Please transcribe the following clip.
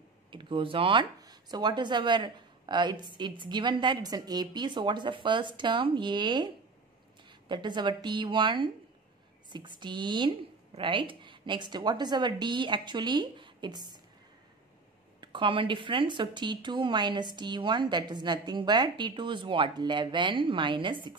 It goes on. So what is our, it's given that it's an AP. So what is the first term? A, that is our T1, 16, right? Next, what is our D actually? It's common difference. So T2 minus T1, that is nothing but T2 is what? 11 minus 16.